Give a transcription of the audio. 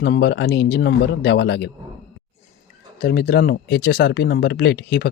Number आणि engine number द्यावा लागेल. तर मित्रांनो, HSRP number plate ही फक्त.